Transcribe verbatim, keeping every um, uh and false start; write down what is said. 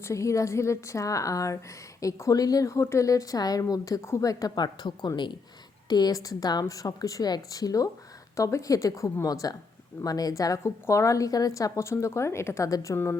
হীরাঝিলের চা আর এই খলিলের হোটেলের চায়ের মধ্যে খুব একটা পার্থক্য নেই। টেস্ট, দাম সব কিছু এক ছিল, তবে খেতে খুব মজা। মানে যারা খুব কড়া লিকারের চা পছন্দ করেন এটা তাদের জন্য।